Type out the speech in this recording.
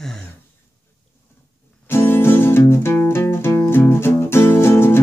(no speech)